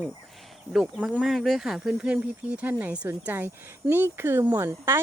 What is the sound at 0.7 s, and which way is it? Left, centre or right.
Speech, centre.